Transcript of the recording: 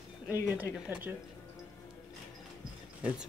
Are you gonna take a picture? It's